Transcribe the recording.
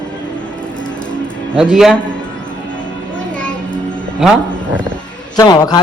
હજીયા, હા, ચમ હવે?